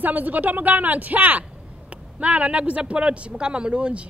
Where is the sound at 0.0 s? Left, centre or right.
Right.